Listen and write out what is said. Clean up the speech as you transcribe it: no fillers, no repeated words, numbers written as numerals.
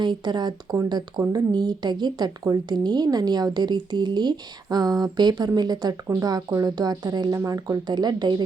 ಈ ಥರ ಹತ್ಕೊಂಡು ಹತ್ಕೊಂಡು ನೀಟಾಗಿ ತಟ್ಕೊಳ್ತೀನಿ. ನಾನು ಯಾವುದೇ ರೀತಿಯಲ್ಲಿ ಪೇಪರ್ ಮೇಲೆ ತಟ್ಕೊಂಡು ಹಾಕ್ಕೊಳ್ಳೋದು ಆ ಥರ ಎಲ್ಲ ಮಾಡ್ಕೊಳ್ತಾ ಇಲ್ಲ. ಡೈರೆಕ್ಟ್.